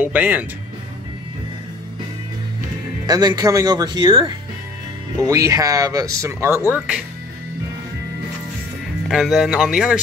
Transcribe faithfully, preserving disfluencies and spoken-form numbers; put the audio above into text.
Band. And then coming over here, we have some artwork. And then on the other